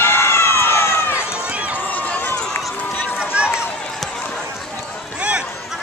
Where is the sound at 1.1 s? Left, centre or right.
Right.